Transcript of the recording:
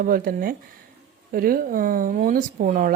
അതുപോലെ തന്നെ ഒരു 3 സ്പൂണോളം.